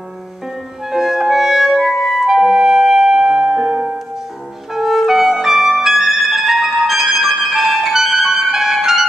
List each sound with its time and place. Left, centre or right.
0.9 s clarinet: centre
1.8 s music: centre